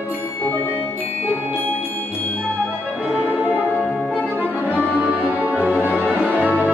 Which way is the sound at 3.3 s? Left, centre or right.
Right.